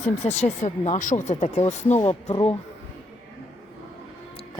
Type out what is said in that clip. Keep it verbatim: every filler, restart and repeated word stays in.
сімдесят шість одна. Що це таке? Основа про.